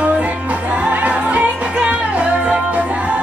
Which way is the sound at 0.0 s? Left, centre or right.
Right.